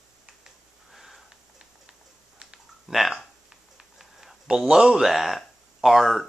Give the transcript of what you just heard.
Now, below that are